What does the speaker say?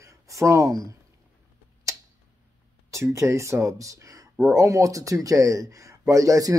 from 2K subs. We're almost to 2K. But you guys seen